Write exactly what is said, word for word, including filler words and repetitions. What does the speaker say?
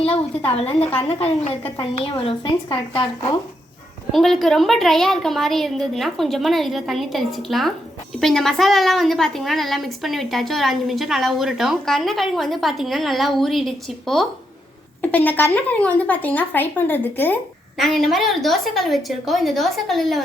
தண்ணிலாம் ஊற்ற தேவையில்ல, இந்த கருணக்கிழங்குல இருக்க தண்ணியே வரும் ஃப்ரெண்ட்ஸ், கரெக்டாக இருக்கும். உங்களுக்கு ரொம்ப ட்ரையாக இருக்க மாதிரி இருந்ததுன்னா கொஞ்சமாக நான் இதில் தண்ணி தெளிச்சிக்கலாம். இப்போ இந்த மசாலாலாம் வந்து பார்த்திங்கன்னா நல்லா மிக்ஸ் பண்ணி விட்டாச்சு. ஒரு அஞ்சு நிமிஷம் நல்லா ஊறட்டும். கருணக்கிழங்கு வந்து பார்த்திங்கன்னா நல்லா ஊறிடுச்சு. இப்போது இப்போ இந்த கருணக்கிழங்கு வந்து பார்த்திங்கன்னா ஃப்ரை பண்ணுறதுக்கு நாங்கள் இந்த மாதிரி ஒரு தோசைக்கல் வச்சுருக்கோம். இந்த தோசைக்கல்லில்.